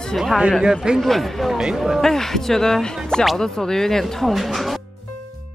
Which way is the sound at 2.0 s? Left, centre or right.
Centre.